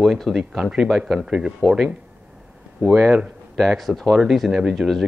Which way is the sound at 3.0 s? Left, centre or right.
Right.